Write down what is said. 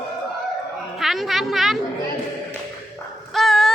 ทันทันทัน เอ